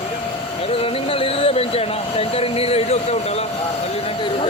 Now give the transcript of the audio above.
ಅದು ರನ್ನಿಂಗ್ನಲ್ಲಿ ಇರುವುದೇ ಬೆಂಕಿ ಅಣ್ಣ. ಟ್ಯಾಂಕರಿಗೆ ನೀರು ಹಿಡಿದು ಹೋಗ್ತಾ ಉಂಟಲ್ಲ, ಅಲ್ಲಿ ತನಕ ಇರುವುದೇ.